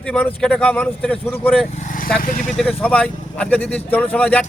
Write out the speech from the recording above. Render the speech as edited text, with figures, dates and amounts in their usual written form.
মানুষ, খেটে খাওয়া মানুষ থেকে শুরু করে চাকরিজীবী থেকে সবাই আজকে দিদির জনসভায় যাচ্ছে।